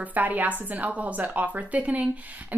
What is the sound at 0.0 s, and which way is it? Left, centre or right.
Speech, right.